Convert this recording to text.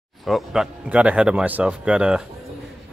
Oh, got ahead of myself. Gotta